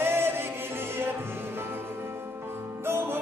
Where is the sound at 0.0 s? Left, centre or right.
Right.